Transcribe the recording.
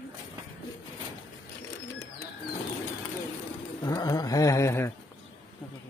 है।